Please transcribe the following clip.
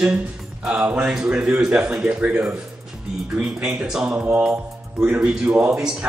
One of the things we're going to do is definitely get rid of the green paint that's on the wall. We're going to redo all these